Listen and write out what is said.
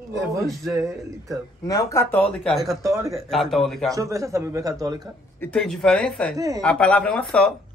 Evangélica. Não, católica. É católica? Católica. Deixa eu ver se essa Bíblia é católica. E tem diferença? Tem. A palavra é uma só.